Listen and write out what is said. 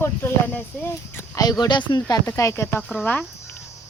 కొట్టులు అనేసి అవి కొట్టేస్తుంది పెద్ద కాయకే తక్కువ.